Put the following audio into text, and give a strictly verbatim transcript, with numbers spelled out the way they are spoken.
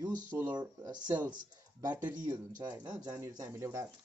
Use solar cells, ब्याट्रीहरू हुन्छ होइन, जहाँनिर चाहिँ हामीले एउटा।